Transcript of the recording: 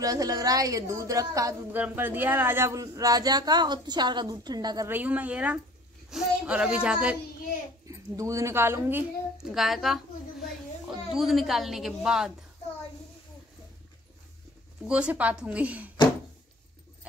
ऐसा लग रहा है। ये दूध रखा, दूध गर्म कर दिया राजा का, और तुषार का दूध ठंडा कर रही हूँ मैं, ये रहा। और अभी जाके दूध निकालूंगी गाय का, और दूध निकालने के बाद गोसे पाथूंगी।